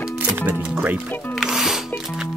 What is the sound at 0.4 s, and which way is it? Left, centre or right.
Speech, right.